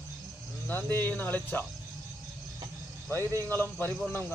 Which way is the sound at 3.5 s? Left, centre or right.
Left.